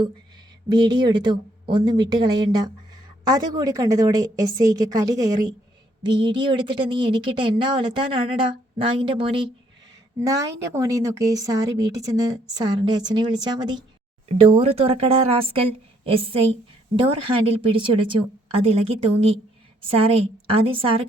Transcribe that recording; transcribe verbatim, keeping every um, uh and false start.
Video എടുത്തോ, ഒന്നും വിട്ടുകളയണ്ട. അതുകൂടി കണ്ടതോടെ എസ് ഐക്ക് കലി കയറി. വീഡിയോ എടുത്തിട്ട് നീ എനിക്കിട്ട് എന്നാ ഒലത്താനാണടാ നായിന്റെ മോനെ? നായിന്റെ മോനേന്നൊക്കെ സാറ് വീട്ടിൽ ചെന്ന് സാറിന്റെ അച്ഛനെ വിളിച്ചാൽ മതി. Door തുറക്കടാ rascal. S I door handle പിടിച്ചുലച്ചു. അതിളകി തൂങ്ങി. സാറേ, ആദ്യം സാറ്.